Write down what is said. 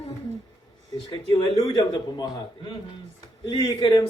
Ти ж хотіла людям допомагати. Лікарем.